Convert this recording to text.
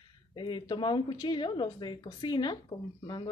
Toma un cuchillo, los de cocina, con mango.